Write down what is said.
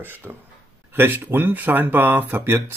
Möchte. Recht unscheinbar verbirgt